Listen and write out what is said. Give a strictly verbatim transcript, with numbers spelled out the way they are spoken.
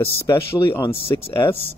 especially on six S.